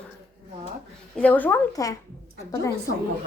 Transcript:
Tak. I założyłam te. A gdzie one są?